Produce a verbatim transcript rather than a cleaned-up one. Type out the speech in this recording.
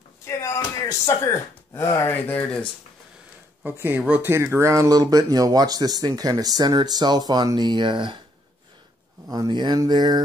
Get on there, sucker! All right, there it is. Okay, rotate it around a little bit, and you'll watch this thing kind of center itself on the uh, on the end there.